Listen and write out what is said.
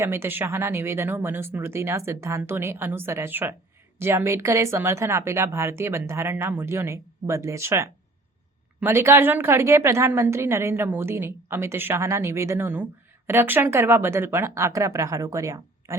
અમિત શાહના નિવેદનો મનુસ્મૃતિના સિદ્ધાંતોને અનુસરે છે, જે આંબેડકરે સમર્થન આપેલા ભારતીય બંધારણના મૂલ્યોને બદલે છે. મલ્લિકાર્જુન ખડગે પ્રધાનમંત્રી નરેન્દ્ર મોદીને અમિત શાહના નિવેદનોનું રક્ષણ કરવા બદલ પણ આકરા પ્રહારો કર્યા. અને